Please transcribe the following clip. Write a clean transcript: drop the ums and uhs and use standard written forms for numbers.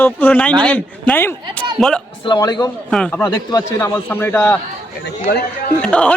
নাইম, নাইম বলো। আসসালামু আলাইকুম। হ্যাঁ। আপনারা দেখতে পাচ্ছেন আমার সামনে এটা কি বাড়ি?